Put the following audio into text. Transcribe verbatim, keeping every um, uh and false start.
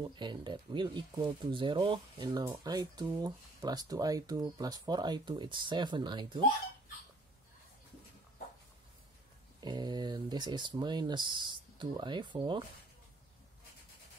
And that will equal to zero. And now I two plus two I two plus four I two, it's seven I two. And this is minus two I four.